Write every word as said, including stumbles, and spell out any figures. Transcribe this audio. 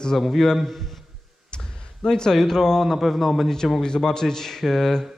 Co zamówiłem. No i co, jutro na pewno będziecie mogli zobaczyć. E,